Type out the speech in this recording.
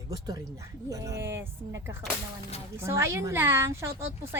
Gusto rin niya. Yes, nagkakaunawan lagi. So, ayun lang. Shout out po sa